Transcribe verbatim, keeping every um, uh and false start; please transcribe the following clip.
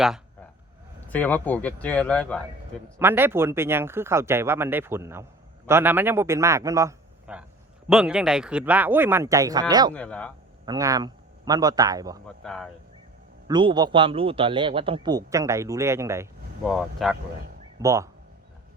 ซื้อมาปลูกจะเจอเลยบาทเต็มสวน มันได้ผลเป็นหยังคือเข้าใจว่ามันได้ผลเอาตอนนั้นมันยังบ่เป็นมากแมันบ่ ครับ เบิ่งจังใดคิดว่าโอ้ยมั่นใจคักแล้ว งามเนี่ยแหละ มันงาม มันบ่ตายบ่ มันบ่ตาย รู้บ่ความรู้ตอนแรกว่าต้องปลูกจังใดดูแลจังใด บ่จักเลย บ่